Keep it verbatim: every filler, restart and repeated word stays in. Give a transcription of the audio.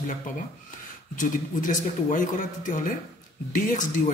বিলাক পাবা। যদি with respect to Y কৰা, তেতিয়াহ'লে D x D Y.